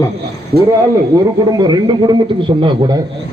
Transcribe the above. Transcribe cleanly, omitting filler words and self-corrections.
ஒரு ஆள் ஒரு குடும்பம் ரெண்டு குடும்பத்துக்கு சொன்னா கூட.